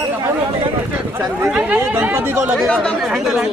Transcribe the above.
ये गणपति को लगेगा।